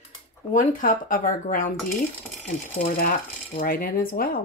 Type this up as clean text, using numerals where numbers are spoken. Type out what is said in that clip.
1 cup of our ground beef and pour that right in as well.